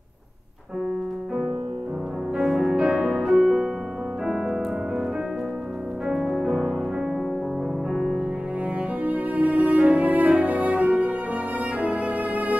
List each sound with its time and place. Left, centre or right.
2.3 s music: centre
3.4 s music: centre
6.0 s music: centre
9.0 s music: right